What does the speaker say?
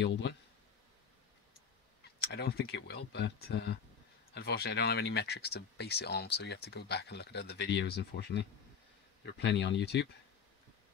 Old one. I don't think it will, but unfortunately I don't have any metrics to base it on, so you have to go back and look at other videos, unfortunately. There are plenty on YouTube.